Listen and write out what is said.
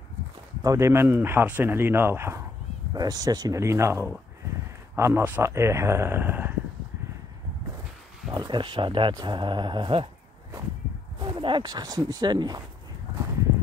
بقاو دائما حارصين علينا وعساسين علينا النصائح، الإرشادات. بالعكس، خص الإنسان.